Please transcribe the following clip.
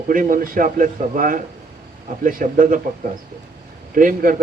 कोकणी मनुष्य आपल्या स्वभाव, आपल्या शब्दाचा पक्का असतो. प्रेम करता.